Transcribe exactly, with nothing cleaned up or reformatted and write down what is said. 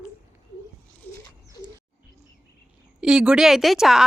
ఈ గుడి అయితే చాలా.